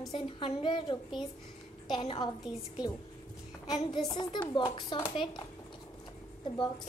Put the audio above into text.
In 100 rupees 10 of these glue. And this is the box of it. The box.